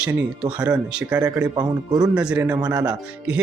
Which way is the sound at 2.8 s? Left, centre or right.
Centre.